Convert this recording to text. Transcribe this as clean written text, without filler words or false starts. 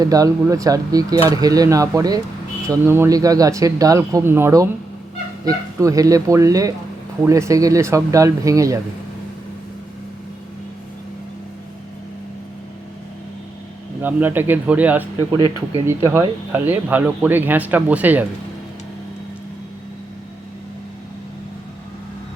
ডালগুলো চারদিকে আর হেলে না পড়ে। চন্দ্রমল্লিকা গাছের ডাল খুব নরম, একটু হেলে পড়লে ফুল এসে গেলে সব ডাল ভেঙে যাবে। গামলাটাকে ধরে আস্তে করে ঠুকে দিতে হয়, তাহলে ভালো করে ঘ্যাঁসটা বসে যাবে।